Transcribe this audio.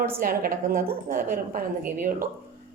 ാണ് കിടക്കുന്നത്. അത് വെറും 11 KB ഉള്ളൂ.